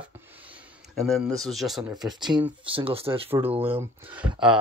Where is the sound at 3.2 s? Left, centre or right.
Centre.